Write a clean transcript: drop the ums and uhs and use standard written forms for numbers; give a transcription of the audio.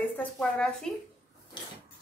Esta escuadra así.